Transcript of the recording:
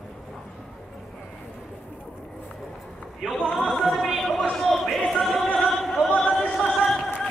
横浜スタジアムにお越しのベイスターズの皆さん、お待たせしました。